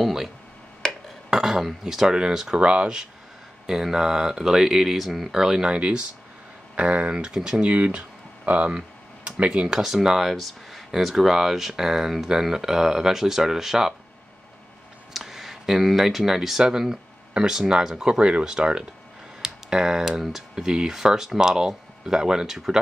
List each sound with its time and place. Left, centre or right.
1.3 s speech: centre
7.7 s speech: right
8.7 s tick-tock: right
9.8 s speech: centre
15.1 s speech: centre